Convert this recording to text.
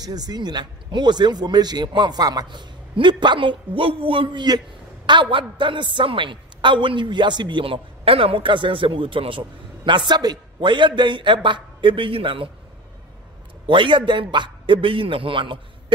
Yi nyina mowɔ sɛ information mo amfa ama nipa no wawu awie a wadane saman a wɔnni wiase biem no, ɛna moka sɛ nsɛm wei to no so. Na sɛbe wɔyɛ dɛn ɛba ɛbɛyi n'ano, wɔyɛ dɛn ba ɛbɛyi ne ho ano.